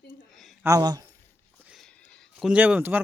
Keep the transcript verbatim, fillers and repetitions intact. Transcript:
আও আও। কোন যাবে তোমার?